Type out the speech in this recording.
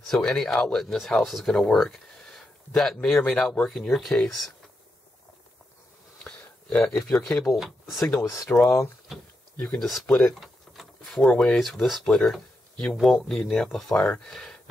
So any outlet in this house is going to work. That may or may not work in your case. If your cable signal is strong, you can just split it four ways with this splitter. You won't need an amplifier.